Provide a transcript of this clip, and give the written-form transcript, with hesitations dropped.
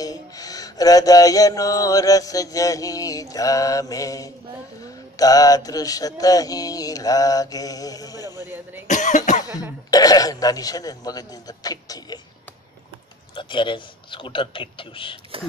હૃદયનો રસ જહી જામે તાદૃશ તહી લાગે. નાની છે ને, મગજની અંદર ફિટ થઈ જાય. અત્યારે સ્કૂટર ફિટ થયું છે.